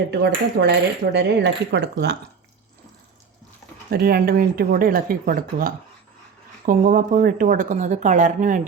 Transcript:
ഇട്ട് കൊടുത്ത് തുടരെ തുടരെ ഇളക്കി കൊടുക്കുക. ഒരു 2 മിനിറ്റ് കൂടി ഇളക്കി കൊടുക്കുക. കുങ്കുമപ്പൂവ് ഇട്ട് കൊടുക്കുന്നത് കളറിന് വേണ്ടി.